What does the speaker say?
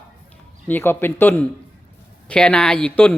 นี่ก็เป็นต้น แคนาอีกต้น